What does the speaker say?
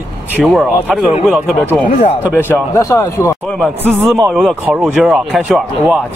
提味儿啊，它这个味道特别重，特别香。在上海去过。朋友们，滋滋冒油的烤肉筋儿啊，开炫！哇！